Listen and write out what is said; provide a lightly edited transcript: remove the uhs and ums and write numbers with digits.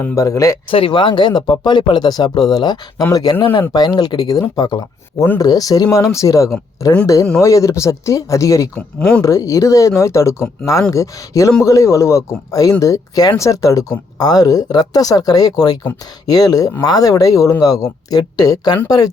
நண்பர்களே. சரி வாங்க, இந்த பப்பாளி பழத்தை சாப்பிடுவதால் நம்மளுக்கு என்னென்ன பயன்கள் கிடைக்குதுன்னு பார்க்கலாம். 1, செரிமானம் சீராகும். 2, நோய் எதிர்ப்பு சக்தி அதிகரிக்கும். 3, இருதய நோய் தடுக்கும். 4, எலும்புகளை வலுவாக்கும். 5, கேன்சர் தடுக்கும். 6, இரத்த சர்க்கரையை குறைக்கும். 7, மாதவிடாய் ஒழுங்காகும். 8, கண் பார்வை.